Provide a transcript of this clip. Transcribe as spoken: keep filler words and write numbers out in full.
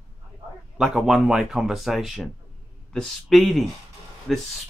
Like a one-way conversation. The speedy, the